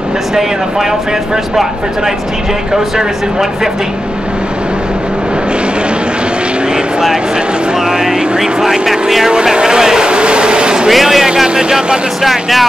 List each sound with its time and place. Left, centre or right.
2.7 s speech: centre
8.0 s speech: centre
9.3 s speech: right
10.0 s a sound: right
10.9 s speech: centre
11.4 s speech: right
12.2 s speech: centre